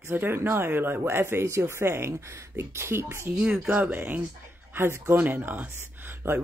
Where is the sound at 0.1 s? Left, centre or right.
Right.